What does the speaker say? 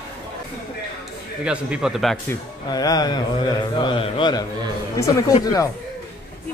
We got some people at the back too. Yeah, I know, whatever. Yeah. He's something cool, Janelle.